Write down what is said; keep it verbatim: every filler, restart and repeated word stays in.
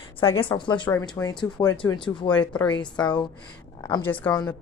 So I guess I'm fluctuating between two forty-two and two forty-three. So I'm just gonna